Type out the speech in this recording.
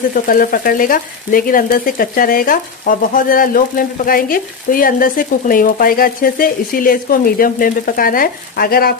से तो कलर पकड़ लेगा, लेकिन अंदर से कच्चा रहेगा। और बहुत ज़्यादा लो फ्लेम पे पकाएंगे तो ये अंदर से कुक नहीं हो पाएगा अच्छे से, इसीलिए इसको मीडियम फ्लेम पे पकाना है। अगर आप